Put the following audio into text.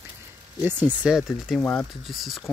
Esse inseto ele tem o hábito de se esconder.